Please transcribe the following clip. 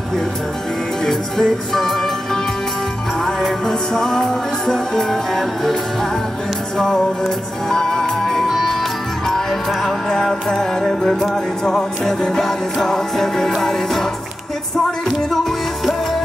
You to me is fiction. I'm a sorry sucker and it happens all the time. I found out that everybody talks, everybody talks, everybody talks. It started with a whisper.